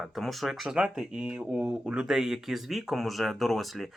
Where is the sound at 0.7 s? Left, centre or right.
Centre.